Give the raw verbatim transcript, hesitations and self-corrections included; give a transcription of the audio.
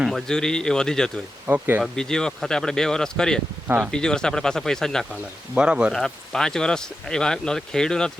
મજૂરી એ વધી જતું હોય. ઓકે. હવે બીજી વખતે આપણે બે વર્ષ કરીએ તો ત્રીજી વર્ષે આપણે પાસે પૈસા જ નાખવાના હોય. બરાબર. આ પાંચ વર્ષ એમાં ન- ખેડ્યું નથી.